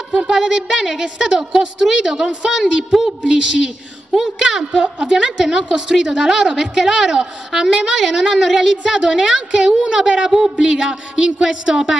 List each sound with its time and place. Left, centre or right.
0.1 s a woman's voice: centre
4.8 s a woman's voice: right
5.1 s a woman's voice: centre